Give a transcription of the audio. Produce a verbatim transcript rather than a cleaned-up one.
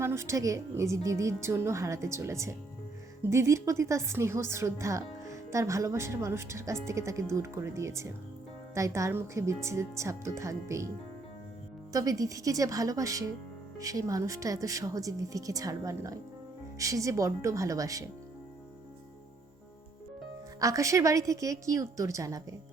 মানুষটাকে নিজের দিদির জন্য হারাতে চলেছে। দিদির প্রতি তার স্নেহ শ্রদ্ধা তার ভালোবাসার মানুষটার কাছ থেকে তাকে দূর করে দিয়েছে। তাই তার মুখে বিচ্ছেদের ছাপ তো থাকবেই। তবে দিদিকে যে ভালোবাসে সেই মানুষটা এত সহজে দিদিকে ছাড়বার নয়, সে যে বড্ড ভালোবাসে। আকাশের বাড়ি থেকে কি উত্তর জানাবে?